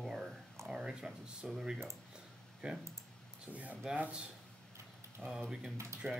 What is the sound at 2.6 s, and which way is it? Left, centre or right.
Speech, centre.